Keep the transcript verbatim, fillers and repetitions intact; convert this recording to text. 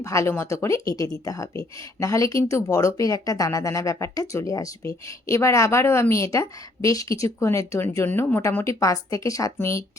ভালো মতো করে এঁটে দিতে হবে, নাহলে কিন্তু বরফের একটা দানা দানা ব্যাপারটা চলে আসবে। এবার আবারও আমি এটা বেশ কিছুক্ষণের জন্য, মোটামুটি পাঁচ থেকে সাত মিনিট।